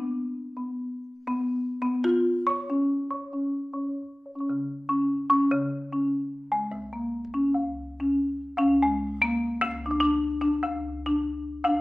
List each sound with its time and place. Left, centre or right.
0.0 s marimba: centre
7.6 s music: centre
9.7 s marimba: centre
11.6 s marimba: centre